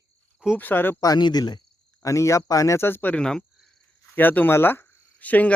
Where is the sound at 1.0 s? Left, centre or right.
Left.